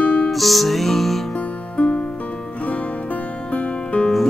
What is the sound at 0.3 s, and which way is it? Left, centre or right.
Music, centre.